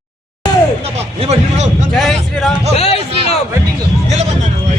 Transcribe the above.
Jai Sriram. Jai Sriram.